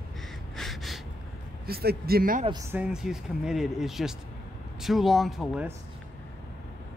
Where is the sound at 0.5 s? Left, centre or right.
Centre.